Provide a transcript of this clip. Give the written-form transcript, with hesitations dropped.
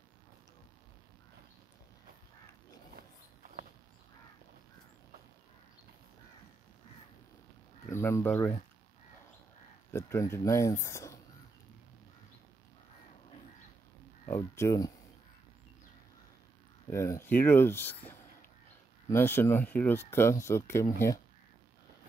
Remembering the 29th of June. The National Heroes Council came here.